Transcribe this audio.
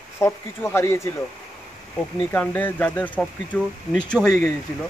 সব কিছু হারিয়েছিল, অগ্নিকাণ্ডে যাদের সব কিছু নিঃস্ব হয়ে গিয়েছিল।